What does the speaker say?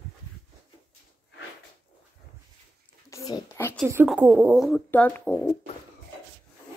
Ik zit echt zo cool, dat ook.